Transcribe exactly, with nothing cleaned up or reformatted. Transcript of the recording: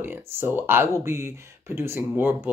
So I will be producing more books.